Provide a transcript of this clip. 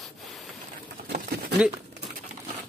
Hindi.